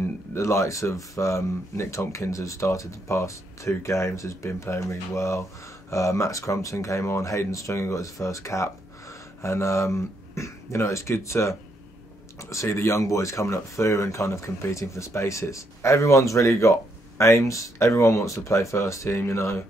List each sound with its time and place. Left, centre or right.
0.0 s speech: left